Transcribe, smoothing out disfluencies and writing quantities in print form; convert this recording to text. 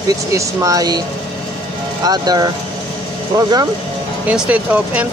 Which is my other program. Instead of